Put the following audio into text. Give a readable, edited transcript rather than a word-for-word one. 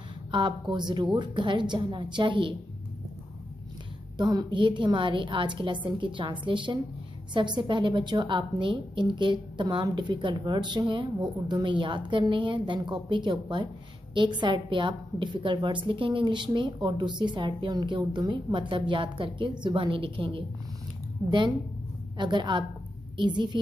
आपको ज़रूर घर जाना चाहिए। तो हम ये थे हमारे आज के लेसन की ट्रांसलेशन। सबसे पहले बच्चों, आपने इनके तमाम डिफ़िकल्ट वर्ड्स जो हैं वो उर्दू में याद करने हैं। Then copy के ऊपर एक साइड पे आप डिफ़िकल्ट वर्ड्स लिखेंगे इंग्लिश में और दूसरी साइड पे उनके उर्दू में मतलब याद करके ज़ुबानी लिखेंगे। Then अगर आप इजी।